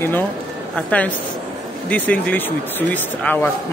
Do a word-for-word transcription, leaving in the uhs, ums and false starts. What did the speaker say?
You know, at times this English will twist our.